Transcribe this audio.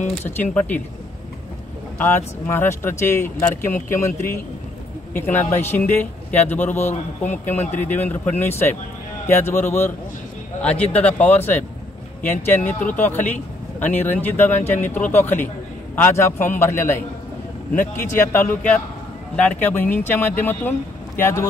सचिन पाटील. आज महाराष्ट्राचे लाडके मुख्यमंत्री एकनाथभाई शिंदे, त्याचबरोबर उपमुख्यमंत्री देवेंद्र फडणवीस साहेब, त्याचबरोबर अजितदादा पवार साहेब यांच्या नेतृत्वाखाली आणि रणजितदादांच्या नेतृत्वाखाली आज हा फॉर्म भरलेला आहे. नक्कीच या तालुक्यात लाडक्या बहिणींच्या माध्यमातून, त्याचबरोबर.